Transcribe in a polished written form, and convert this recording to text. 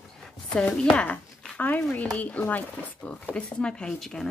So yeah, I really like this book. This is my page again.